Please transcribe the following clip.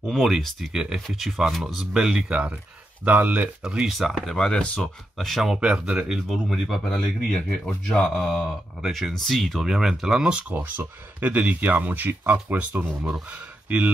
Umoristiche e che ci fanno sbellicare dalle risate. Ma adesso lasciamo perdere il volume di Paperallegria che ho già recensito ovviamente l'anno scorso e dedichiamoci a questo numero. Il